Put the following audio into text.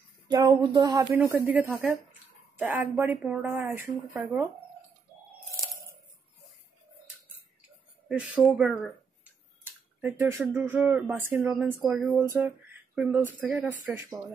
যারা বুদ্ধ হ্যাপিনুকের দিকে থাকে, তা একবারই 15 টাকার আইসক্রিমটা ট্রাই করো। It's so better. 150 200 Baskin Robbins quality রোলসের cream বলস থেকে এটা ফ্রেশ পাওয়া যায়।